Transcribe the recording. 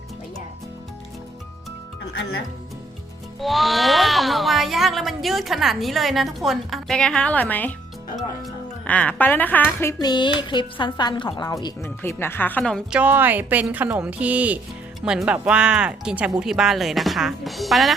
ไม่ยาก สามอันนะ โอ้ยของนาวาย่างแล้วมันยืดขนาดนี้เลยนะทุกคนอ่ะเป็นไงคะอร่อยไหม อร่อยค่ะ ไปแล้วนะคะ คลิปนี้คลิปสั้นๆของเราอีกหนึ่งคลิปนะคะ ขนมจ้อยเป็นขนมที่เหมือนแบบว่ากินชาบูที่บ้านเลยนะคะ ไปแล้วนะ